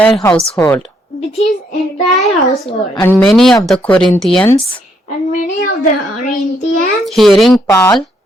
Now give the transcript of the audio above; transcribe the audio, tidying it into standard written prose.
Household. With his entire household. And many of the Corinthians, And many of the Corinthians, hearing Paul,